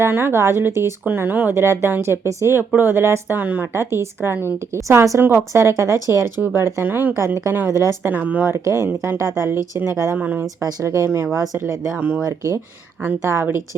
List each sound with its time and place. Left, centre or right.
0.0 s speech: right
1.6 s speech: right
3.8 s speech: right
4.9 s speech: right
5.2 s speech: right
8.1 s speech: right
8.4 s speech: right
10.2 s speech: right
10.8 s speech: right
11.9 s speech: right